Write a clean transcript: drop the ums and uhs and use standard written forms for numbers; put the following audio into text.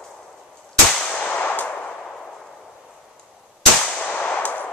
(no speech)